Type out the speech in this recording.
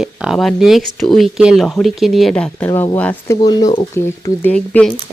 আবার নেক্সট উইকে লহরীকে নিয়ে ডাক্তারবাবু আসতে বললো, ওকে একটু দেখবে।